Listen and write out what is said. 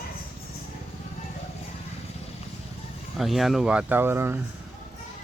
અહીંયાનું વાતાવરણ.